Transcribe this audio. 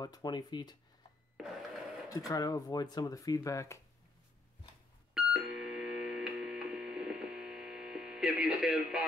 About 20 feet to try to avoid some of the feedback. If you stand